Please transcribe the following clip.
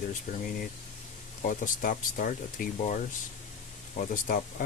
Per minute. Auto stop start at 3 bars. Auto stop.